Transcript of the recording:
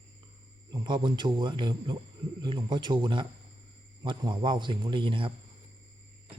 หลวงพ่อบุญชูหรือหลวงพ่อชูนะครับ วัดหัวว่าวสิงห์บุรีนะครับ